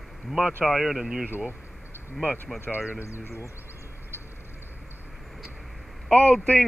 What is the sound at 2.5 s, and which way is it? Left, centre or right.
Speech, left.